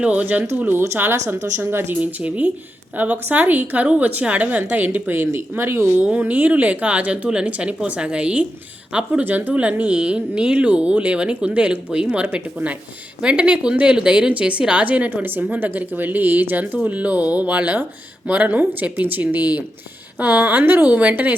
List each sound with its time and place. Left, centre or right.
0.0 s a woman's voice: centre; by 2.0 s right
2.0 s a woman's voice: right
6.0 s a woman's voice: right
9.2 s a woman's voice: right